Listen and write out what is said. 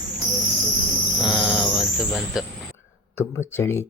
ಹಾಂ, ಬಂತು ಬಂತು. ತುಂಬ ಚಳಿ.